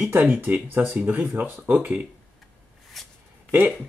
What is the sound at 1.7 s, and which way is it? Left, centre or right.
Speech, right.